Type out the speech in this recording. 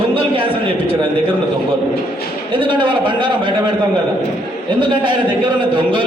దొంగలు క్యాన్సిల్ చేయించారు ఆయన దగ్గర ఉన్న దొంగలు. ఎందుకంటే వాళ్ళ బండారం బయట పెడతాం కదా. ఎందుకంటే ఆయన దగ్గర ఉన్న దొంగలు.